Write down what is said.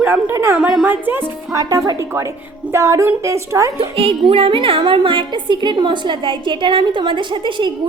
আমটা না আমার মা জাস্ট ফাটাফাটি করে, দারুণ টেস্ট হয়। তো এই গুড় আমে না আমার মা একটা সিক্রেট মশলা দেয়, যেটার আমি তোমাদের সাথে সেই গুড়।